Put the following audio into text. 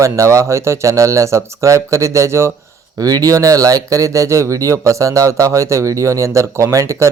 નવા હોય તો ચેનલને સબસ્ક્રાઈબ કરી દેજો, વિડીયોને લાઇક કરી દેજો. વિડીયો પસંદ આવતા હોય તો વિડીયોની અંદર કોમેન્ટ કરી.